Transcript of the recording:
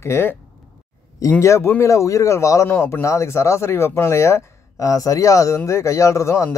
இங்கே பூமியில் உயிர்கள் வாழணும் அப்படின்னா அதுக்கு சராசரி வெப்பநிலையை சரியாக அது வந்து கையாளுறதும் அந்த.